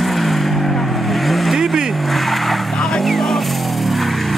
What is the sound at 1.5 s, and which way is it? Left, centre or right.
Vehicle, centre.